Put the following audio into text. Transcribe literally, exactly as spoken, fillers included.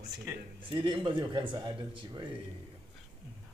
Sai dai in ba zai kansa adalci ba.